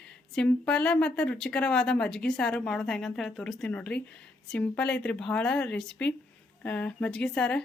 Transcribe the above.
Simple ಮತ್ತು ರುಚಿಕರವಾದ ಮಜ್ಜಿಗೆ ಸಾರು ಮಾಡೋದು ಹೆಂಗಂತ ಹೇಳಿ ತೋರಿಸ್ತೀನಿ ನೋಡ್ರಿ. ಸಿಂಪಲ್ ಐತ್ರಿ ಭಾಳ ರೆಸಿಪಿ ಮಜ್ಜಿಗೆ ಸಾರು.